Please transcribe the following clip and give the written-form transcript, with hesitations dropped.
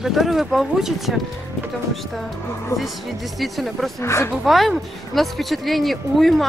Который вы получите, потому что здесь вид действительно просто незабываем. У нас впечатлений уйма.